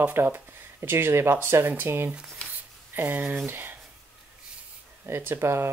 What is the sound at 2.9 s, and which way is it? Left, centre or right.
Speech, right.